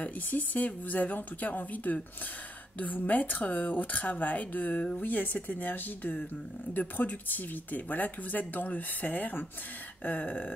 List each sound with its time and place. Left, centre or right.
0.0 s speech: left